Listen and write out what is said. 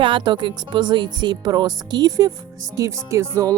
Початок експозиції про скіфів, скіфське золото.